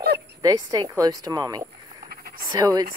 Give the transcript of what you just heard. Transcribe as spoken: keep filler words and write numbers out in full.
They stay close to mommy. So it's